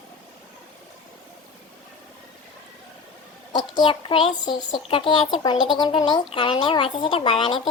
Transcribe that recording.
একটি অক্ষরে শিক্ষকে আছে, পণ্ডিতে কিন্তু নেই, কাননেও আছে, সেটা বাগানেতে।